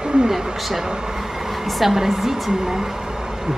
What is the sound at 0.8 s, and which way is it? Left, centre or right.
Speech, right.